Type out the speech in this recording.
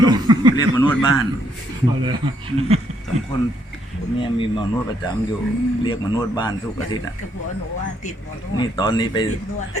เรียกมานวดบ้าน เอาเลย สองคนผัวเมียมีหมอนวดประจำอยู่ เรียกมานวดบ้านทุกอาทิตย์อ่ะ กับผัวหนูว่าติดหมอนวด นี่ตอนนี้ไป ติดนวด